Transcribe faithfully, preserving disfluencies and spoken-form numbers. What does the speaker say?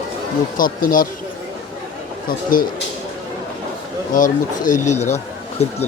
Bu tatlı nar, tatlı armut elli lira, kırk lira.